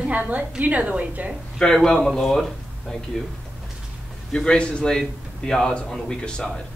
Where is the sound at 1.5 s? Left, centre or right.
Centre.